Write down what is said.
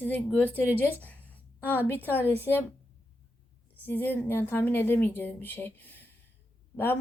Size göstereceğiz. Ama bir tanesi sizin yani tahmin edemeyeceğiniz bir şey. Ben